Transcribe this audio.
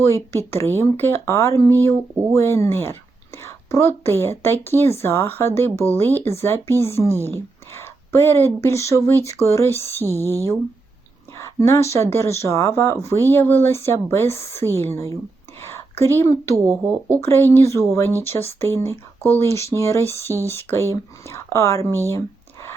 Підтримки армію УНР. Проте такі заходи були запізнілі. Перед більшовицькою Росією наша держава виявилася безсильною. Крім того, українізовані частини колишньої російської армії.